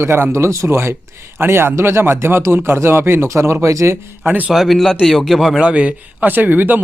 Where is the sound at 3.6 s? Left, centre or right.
Right.